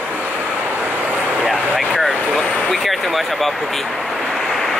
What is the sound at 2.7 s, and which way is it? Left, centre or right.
Speech, centre.